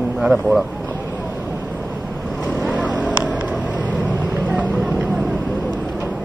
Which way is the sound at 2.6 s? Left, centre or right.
Right.